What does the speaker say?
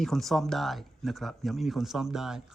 มีคนซ่อมได้นะครับ ยังไม่มีคนซ่อมได้